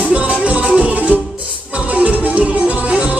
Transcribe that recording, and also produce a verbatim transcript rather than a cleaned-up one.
(no speech)